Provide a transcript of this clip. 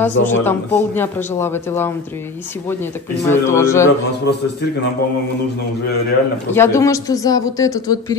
Слушай, там полдня прожила в этой laundry, и сегодня, я так понимаю, тоже. Ребят, у нас просто стирка, нам, по-моему, нужно уже реально просто. Я думаю, что за вот этот вот период.